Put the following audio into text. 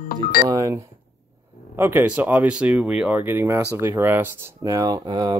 Decline. Okay, so obviously we are getting massively harassed now.